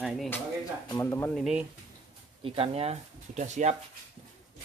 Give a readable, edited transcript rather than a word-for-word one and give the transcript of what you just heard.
Nah, ini teman-teman, ini ikannya sudah siap.